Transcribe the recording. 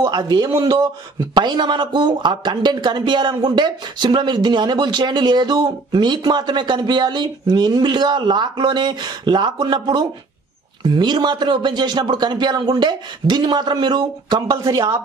అవేముందో పైన మనకు ఆ కంటెంట్ కనిపించాలనుకుంటే సింపుల్గా మీరు దీన్ని ఎనేబుల్ చేయండి. లేదు మీకు మాత్రమే కనిపించాలి, మీ ఇన్బిల్డ్గా లాక్లోనే లాక్ ఉన్నప్పుడు మీరు మాత్రమే ఓపెన్ చేసినప్పుడు కనిపించాలనుకుంటే దీన్ని మాత్రం మీరు కంపల్సరీ ఆఫ్.